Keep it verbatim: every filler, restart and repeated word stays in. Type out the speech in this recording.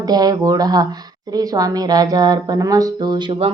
अध्याय गोडः. श्री स्वामी राजा अर्पणमस्तु. शुभम.